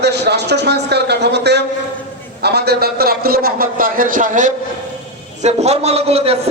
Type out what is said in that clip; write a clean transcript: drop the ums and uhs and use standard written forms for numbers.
রাষ্ট্র সংস্কার কাঠামোতে আমাদের ডাক্তার আব্দুল্লাহ মোহাম্মদ তাহের সাহেব যে ফর্মুলাগুলো দিচ্ছেন।